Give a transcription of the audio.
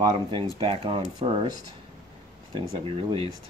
Bottom things back on first, things that we released.